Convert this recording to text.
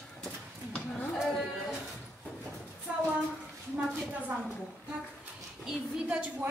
Cała makieta zamku, tak? I widać właśnie.